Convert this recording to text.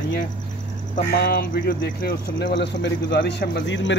हैं। तमाम वीडियो देखने और सुनने वाले से मेरी गुजारिश है, मज़ीद मेरे।